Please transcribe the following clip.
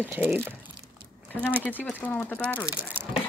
Tape. Because then we can see what's going on with the battery back.